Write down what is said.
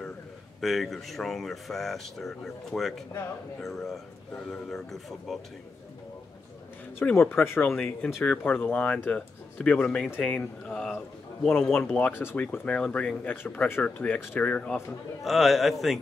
They're big, they're strong, they're fast, they're quick. They're a good football team. Is there any more pressure on the interior part of the line to be able to maintain one-on-one blocks this week with Maryland bringing extra pressure to the exterior often? I think.